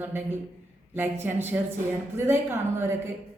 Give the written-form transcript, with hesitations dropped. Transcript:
ഉണ്ടെങ്കിൽ ലൈക്ക് ചെയ്യാനും ഷെയർ ചെയ്യാനും, പുതിയതായി കാണുന്നവരൊക്കെ.